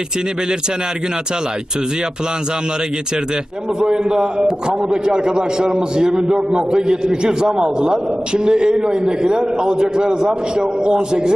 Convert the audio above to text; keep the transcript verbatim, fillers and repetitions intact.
Gerektiğini belirten Ergün Atalay, sözü yapılan zamlara getirdi. Temmuz ayında bu kamudaki arkadaşlarımız yirmi dört nokta yetmiş üç zam aldılar. Şimdi Eylül ayındakiler alacakları zam işte on sekize.